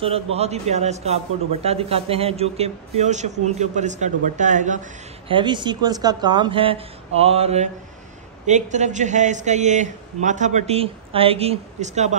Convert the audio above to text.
बहुत ही प्यारा इसका आपको दुपट्टा दिखाते हैं, जो कि प्योर शिफॉन के ऊपर इसका दुपट्टा आएगा। हैवी सीक्वेंस का काम है और एक तरफ जो है इसका ये माथा पट्टी आएगी। इसका।